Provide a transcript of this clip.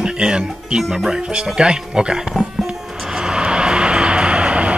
And eat my breakfast, okay? Okay.